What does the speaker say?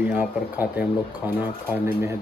यहाँ पर खाते हैं हम लोग खाना। खाने में है।